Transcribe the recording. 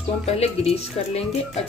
तो हम पहले ग्रीस कर लेंगे।